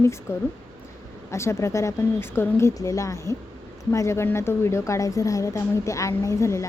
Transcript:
Mix करू. अशा प्रकारे आपण मिक्स करून घेतलेला आहे. माझ्याकडनं तो व्हिडिओ काढायचा राहिला, त्यामुळे ते ॲड नाही झालेला.